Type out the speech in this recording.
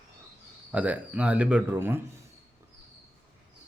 അതെ, 4 ബെഡ്റൂം.